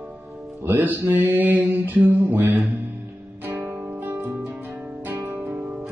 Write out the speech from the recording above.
Listening to the wind.